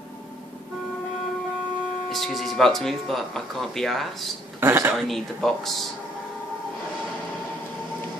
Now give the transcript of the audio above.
It's because he's about to move, but I can't be asked because I need the box.